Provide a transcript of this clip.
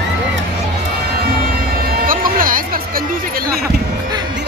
कम कम लगाया इस बार, कंजूसी कर ली।